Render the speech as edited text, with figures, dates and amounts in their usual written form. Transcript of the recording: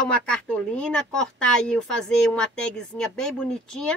Uma cartolina, cortar aí, fazer uma tagzinha bem bonitinha.